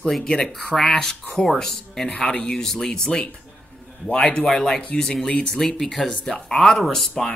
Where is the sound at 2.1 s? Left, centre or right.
Left.